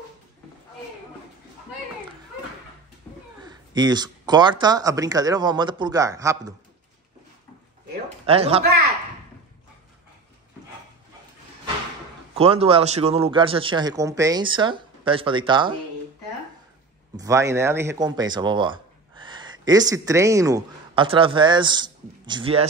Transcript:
Isso. Corta a brincadeira, vovó, manda pro lugar. Rápido. Eu? É, rápido. Lugar! Quando ela chegou no lugar, já tinha recompensa. Pede pra deitar. Deita. Vai nela e recompensa, vovó. Esse treino, através de viés